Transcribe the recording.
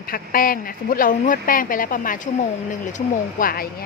พักแป้งนะสมมติเรานวดแป้งไปแล้วประมาณชั่วโมงหนึ่งหรือชั่วโมงกว่าอย่างเงี้ย